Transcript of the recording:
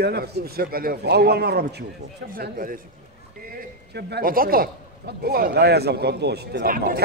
شب عليه. أول مرة بتشوفه. شب عليه. بطاطا. لا يا زلمة تقعدوش تلعب معه.